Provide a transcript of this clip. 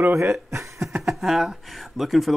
Hit. Looking for the